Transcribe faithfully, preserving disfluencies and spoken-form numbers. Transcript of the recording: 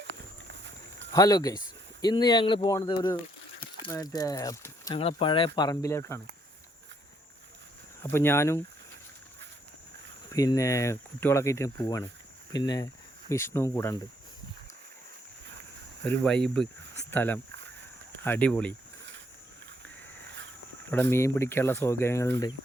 Hello guys, ഇന്ന് ഞങ്ങൾ പോണത് ഒരു മറ്റേ ഞങ്ങളെ പഴയ പറമ്പിലോട്ടാണ്. അപ്പോൾ ഞാനും പിന്നെ കുട്ടികളൊക്കെ ആയിട്ട് പോവാണ്. പിന്നെ വിഷ്ണുവും കൂടെ ഉണ്ട്. ഒരു വൈബ് സ്ഥലം, അടിപൊളി. ഇവിടെ മീൻ പിടിക്കാനുള്ള സൗകര്യങ്ങളുണ്ട്.